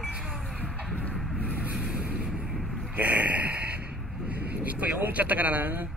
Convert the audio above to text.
一個4打っちゃったからな。